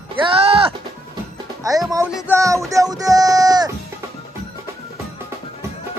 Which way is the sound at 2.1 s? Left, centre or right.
Centre.